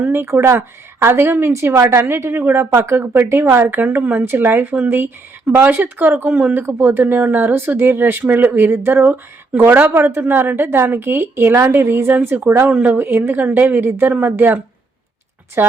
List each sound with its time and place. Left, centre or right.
0.0 s a woman's voice: right